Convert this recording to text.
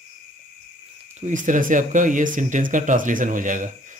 तो इस तरह से आपका ये सेंटेंस का ट्रांसलेशन हो जाएगा।